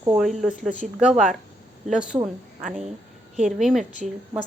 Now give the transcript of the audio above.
कोवळी लुसलुशीत गवार, लसूण आणि हिरवी मिरची मस्त.